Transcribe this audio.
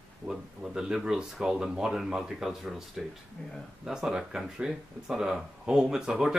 What the liberals call the modern multicultural state. Yeah. That's not a country. It's not a home. It's a hotel.